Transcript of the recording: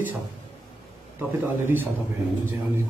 छ, तपाईँ त अलरेडी छ, तपाईँहरू जुन चाहिँ अलरेडी।